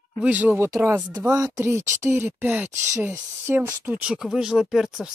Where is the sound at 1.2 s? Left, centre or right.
Right.